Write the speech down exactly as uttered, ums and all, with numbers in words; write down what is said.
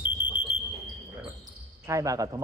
タイマーが止ま